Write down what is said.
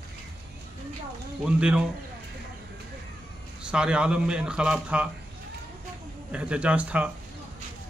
उन दिनों सारे आलम में इनकलाब था, एहतजाज था।